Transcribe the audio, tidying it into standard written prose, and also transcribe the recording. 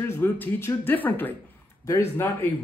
Will teach you differently. There is not a